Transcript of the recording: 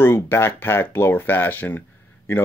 True backpack blower fashion.